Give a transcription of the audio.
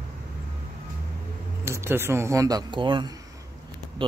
Este es un Honda Accord.